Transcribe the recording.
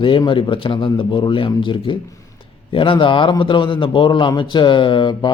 அதே மாதிரி பிரச்சனை தான் இந்த போர்வெல்லையும் அமைஞ்சிருக்கு. ஏன்னா அந்த ஆரம்பத்தில் வந்து இந்த போர்வெல் அமைச்ச.